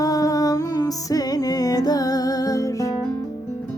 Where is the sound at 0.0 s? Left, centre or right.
Left.